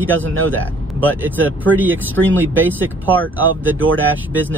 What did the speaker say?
He doesn't know that, but it's a pretty extremely basic part of the DoorDash business.